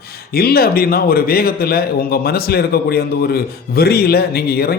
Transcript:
இல்லை அப்படின்னா ஒரு வேகத்தில் உங்கள் மனசில் இருக்கக்கூடிய அந்த ஒரு வெறியில் நீங்கள் இறங்கி.